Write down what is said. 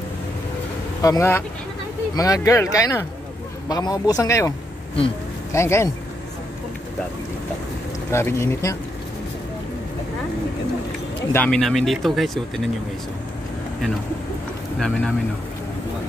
Oh, mga girl, kain na. Baka maubusan kayo. Kain, kain. Grabing init nga. Ang dami namin dito, guys. Oh, tingnan nyo, guys. Oh. Yan oh. Dami namin oh.